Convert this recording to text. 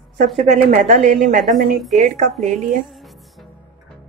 सबसे पहले मैदा ले लें। मैदा मैंने 1.5 कप ले लिया है।